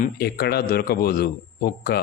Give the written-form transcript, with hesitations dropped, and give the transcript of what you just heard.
ఎక్కడా దొరకబోదు. ఒక్క.